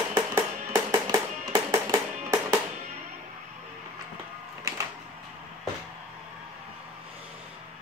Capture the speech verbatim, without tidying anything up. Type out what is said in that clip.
(no speech)